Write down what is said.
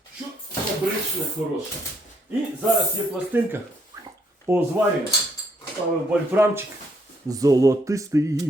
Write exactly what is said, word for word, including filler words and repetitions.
Що фабричне хороше. І зараз є пластинка. Позварюємо. Ставив вольфрамчик. Золотистий.